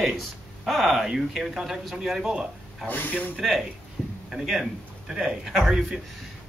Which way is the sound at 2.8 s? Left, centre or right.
Left.